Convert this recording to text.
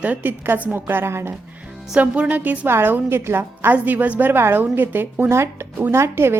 तर तितकाच मोकळा राहणार. संपूर्ण किस वाळवून घेतला. आज दिवसभर वाळवून घेते, उन्हात ठेवेल.